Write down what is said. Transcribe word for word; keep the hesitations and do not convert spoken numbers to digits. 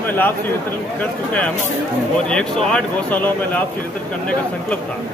में लापसी वितरण कर चुके हैं हम और एक सौ आठ गौशालाओं में लापसी वितरण करने का संकल्प था।